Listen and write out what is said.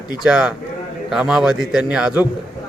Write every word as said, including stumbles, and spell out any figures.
पार्टीच्या कामामध्ये त्यांनी अजून.